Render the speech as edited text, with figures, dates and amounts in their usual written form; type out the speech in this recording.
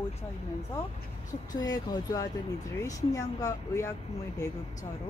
보호처이면서 속초에 거주하던 이들의 식량과 의약품의 배급처로.